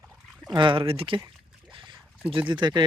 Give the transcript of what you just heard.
আর এদিকে যদি দেখে।